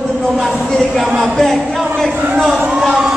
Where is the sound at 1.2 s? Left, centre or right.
Centre.